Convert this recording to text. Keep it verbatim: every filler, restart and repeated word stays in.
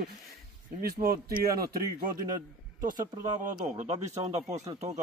I mi smo ti jedno tri godine, to se prodavalo dobro, da bi se onda posle toga.